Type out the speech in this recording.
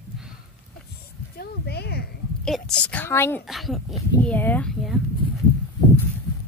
It's still there. It's kind. Yeah.